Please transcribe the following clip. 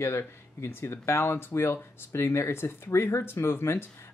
Together, you can see the balance wheel spinning there. It's a 3 hertz movement.